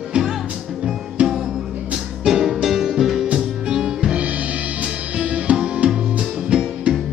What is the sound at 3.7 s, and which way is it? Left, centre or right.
Music, centre.